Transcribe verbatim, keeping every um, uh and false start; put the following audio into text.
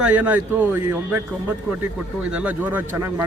ಏನಾಯಿತು, ಈ ಒಂಬತ್ತು ಒಂಬತ್ತು ಕೋಟಿ ಕೊಟ್ಟು ಇದೆಲ್ಲ ಜೋರಾಗಿ ಚೆನ್ನಾಗಿ.